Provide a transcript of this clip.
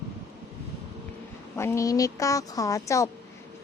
วันนี้นิกก็ขอจบ